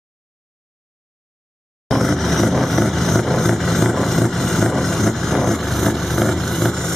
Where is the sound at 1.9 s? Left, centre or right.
Centre.